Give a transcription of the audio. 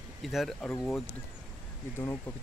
इधर और वो ये दोनों।